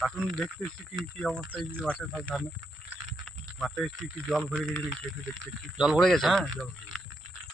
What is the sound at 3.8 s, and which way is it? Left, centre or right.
Speech, centre.